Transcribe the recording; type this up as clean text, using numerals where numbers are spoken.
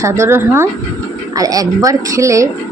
অসাধারণ হয় আর একবার খেলে।